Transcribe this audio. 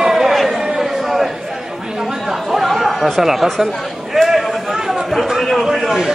Pásala, pásala.